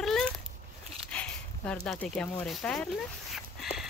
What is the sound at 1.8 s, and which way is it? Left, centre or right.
Speech, centre.